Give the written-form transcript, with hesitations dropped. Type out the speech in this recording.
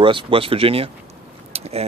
West Virginia.